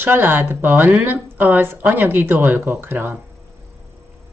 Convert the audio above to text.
Családban az anyagi dolgokra.